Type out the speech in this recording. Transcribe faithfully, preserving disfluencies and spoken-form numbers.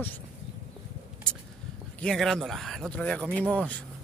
Aquí en Grándola. El otro día comimos.